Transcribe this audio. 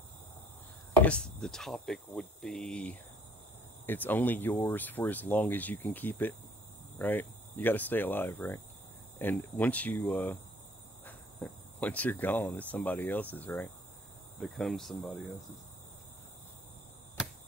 I guess the topic would be, it's only yours for as long as you can keep it, right? You got to stay alive, right? And once you're gone, it's somebody else's, right? Becomes somebody else's.